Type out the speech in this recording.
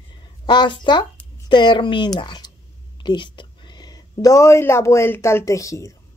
Hasta terminar. Listo. Doy la vuelta al tejido.